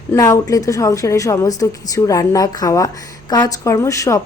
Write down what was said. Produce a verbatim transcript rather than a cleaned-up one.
না উঠলে তো সংসারের সমস্ত কিছু রান্না, খাওয়া, কাজকর্ম সব।